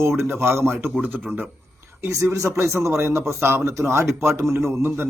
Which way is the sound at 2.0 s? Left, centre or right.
Right.